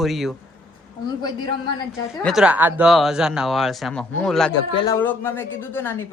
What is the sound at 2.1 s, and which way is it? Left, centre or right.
Speech, centre.